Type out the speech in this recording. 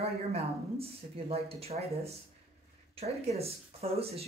Are your mountains, if you'd like to try this. Try to get as close as